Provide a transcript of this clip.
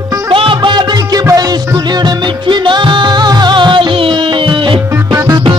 په آبادۍ کې به اسکولي مې چینایي.